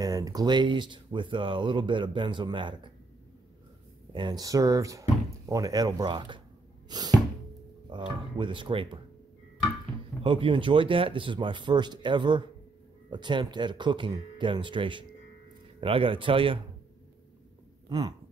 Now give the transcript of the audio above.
And glazed with a little bit of Benzomatic and served on an Edelbrock with a scraper. Hope you enjoyed that. This is my first ever attempt at a cooking demonstration. And I gotta tell you,